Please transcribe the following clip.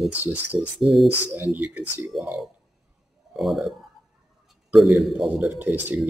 Let's just test this, and you can see, wow, what a brilliant positive testing.